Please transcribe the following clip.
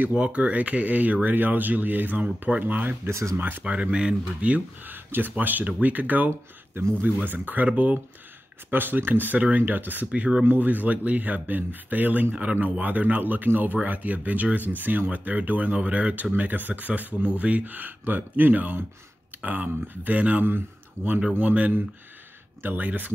Walker, aka your radiology liaison, reporting live. This is my Spider-Man review. Just watched it a week ago. The movie was incredible, especially considering that the superhero movies lately have been failing. I don't know why they're not looking over at the Avengers and seeing what they're doing over there to make a successful movie. But, you know, Venom, Wonder Woman, the latest